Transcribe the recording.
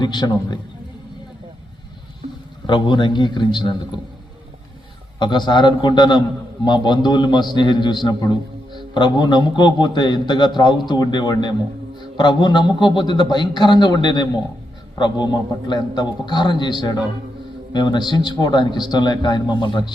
నిరీక్షణ ఉంది ప్రభువుని అంగీకరించినందుకు. ఒకసారి అనుకుంటాను, మా బంధువుల్ని మా స్నేహితులు చూసినప్పుడు, ప్రభు నమ్ముకోకపోతే ఇంతగా త్రాగుతూ ఉండేవాడినేమో, ప్రభు నమ్ముకోకపోతే ఇంత భయంకరంగా ఉండేనేమో, ప్రభు మా పట్ల ఎంత ఉపకారం చేశాడో, మేము నశించిపోవడానికి ఇష్టం లేక ఆయన మమ్మల్ని.